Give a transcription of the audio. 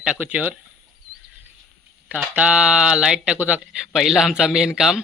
टाकूची होत. तर आता लाईट टाकूचा पहिला आमचा मेन काम.